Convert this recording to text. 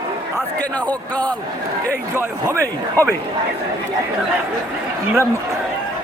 আজকে না হোক কাল এই জয় হবেই হবে। আমরা।